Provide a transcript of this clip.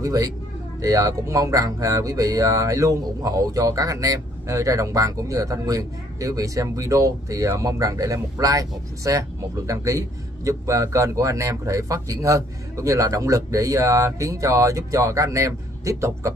Quý vị thì cũng mong rằng quý vị hãy luôn ủng hộ cho các anh em trai đồng bằng cũng như là Thanh Quyền. Khi quý vị xem video thì mong rằng để lại một like, một share, một lượt đăng ký giúp kênh của anh em có thể phát triển hơn, cũng như là động lực để khiến cho giúp cho các anh em tiếp tục cập.